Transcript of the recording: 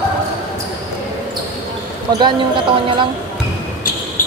Magaan yung katawan niya lang.